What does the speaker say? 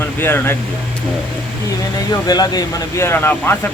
મને બિયારણ આપી દો. એને યોગ્ય લાગે એ મને બિયારણ આ 5.